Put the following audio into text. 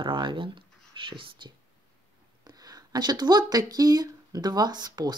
Равен 6. Значит, вот такие два способа.